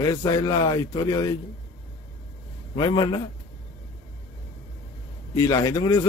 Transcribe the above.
Esa es la historia de ellos. No hay más nada. Y la gente murió.